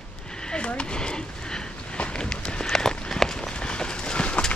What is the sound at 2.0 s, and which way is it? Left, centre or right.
Run, left.